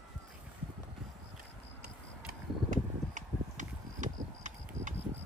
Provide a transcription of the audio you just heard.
(no speech)